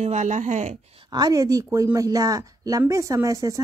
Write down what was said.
वाला है। और यदि कोई महिला लंबे समय से।